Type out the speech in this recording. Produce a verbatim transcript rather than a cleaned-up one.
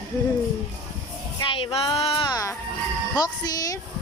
ไก่บ่หกสิบ.